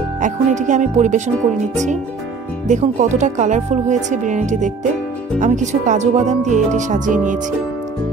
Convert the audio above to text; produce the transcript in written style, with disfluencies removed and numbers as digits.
এখন এটিকে আমি পরিবেশন করে নিচ্ছি। দেখুন কতটা কালারফুল হয়েছে বিরিয়ানিটি দেখতে। আমি কিছু কাজু বাদাম দিয়ে এটি সাজিয়ে নিয়েছি।